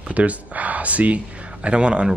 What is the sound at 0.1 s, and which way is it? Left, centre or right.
Speech, right.